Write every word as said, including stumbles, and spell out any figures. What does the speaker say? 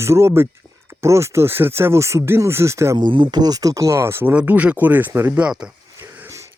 Зробить просто серцево-судинну систему, ну просто клас. Вона дуже корисна, ребята.